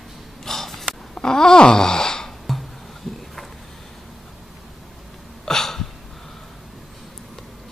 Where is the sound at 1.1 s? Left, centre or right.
Centre.